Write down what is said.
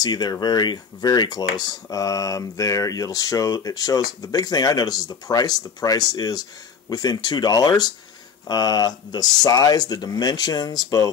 See, they're very, very close. There, it shows. The big thing I notice is the price. The price is within $2. The size, the dimensions, both.